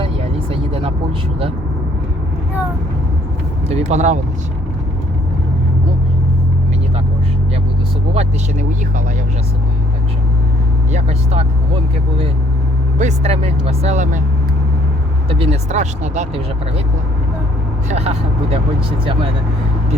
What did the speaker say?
І Аліса їде на Польщу, да? Да. Тобі понравилось? Ну, мені також. Я буду сумувати, ти ще не уїхала, я вже сумую. Так що якось так. Гонки були бистрими, веселими. Тобі не страшно, да? Ти вже привикла? Да. Буде гонщиця в мене.